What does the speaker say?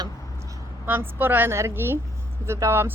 Mam sporo energii. Wybrałam